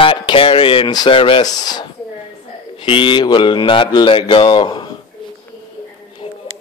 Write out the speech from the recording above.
Cat carrying service. He will not let go.